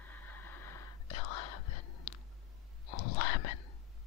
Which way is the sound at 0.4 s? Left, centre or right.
Left.